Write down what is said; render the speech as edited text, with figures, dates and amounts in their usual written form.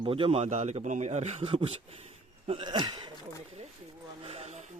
Bojo, madali ka pa ng may-ari ng kalabaw. Trabaho ni Chris, iwanan lang natin.